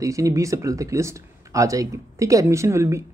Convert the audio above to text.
यानी 20 अप्रैल तक लिस्ट आ जाएगी, ठीक है। Admission will be